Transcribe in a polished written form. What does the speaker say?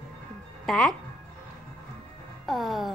Bat.